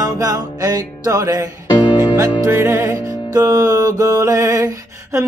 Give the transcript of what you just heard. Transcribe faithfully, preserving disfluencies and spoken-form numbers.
ကောင်းအိတ်တော့တယ်အိမ်မက်တွေတဲ့ကိုကိုလေး။